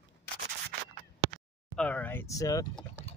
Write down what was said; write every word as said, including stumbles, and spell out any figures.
All right, so.